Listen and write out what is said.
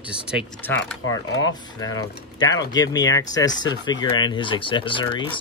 Just take the top part off. That'll give me access to the figure and his accessories.